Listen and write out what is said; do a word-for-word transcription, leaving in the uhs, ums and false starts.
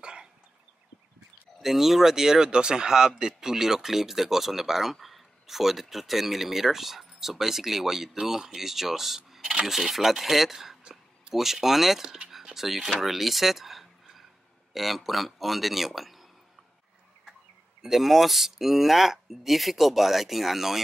The new radiator doesn't have the two little clips that goes on the bottom for the two ten millimeters. So basically what you do is just use a flathead, push on it so you can release it and put them on the new one. The most not difficult but I think annoying.